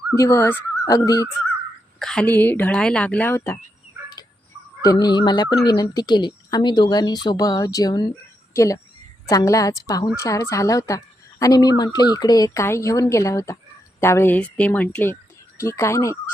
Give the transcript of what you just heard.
दिवस अगदीच खाली ढळायला लागला होता. त्यांनी मला पण विनंती केली. आम्ही दोघांनी सोबत जेवण केलं. चांगलाच पाहुणचार झाला होता आणि मी म्हटले, इकडे काय घेऊन गेला होता? त्यावेळेस ते म्हटले की काय नाही.